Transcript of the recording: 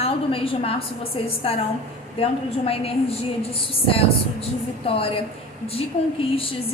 Do mês de março vocês estarão dentro de uma energia de sucesso, de vitória, de conquistas.